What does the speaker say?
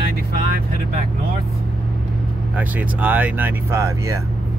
95 headed back north. Actually, it's I-95, yeah.